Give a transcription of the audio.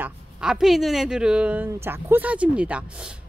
앞에 있는 애들은 자, 코사지입니다.